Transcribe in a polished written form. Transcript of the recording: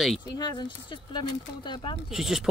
She has, and she's just blooming pulled her bandage. She's just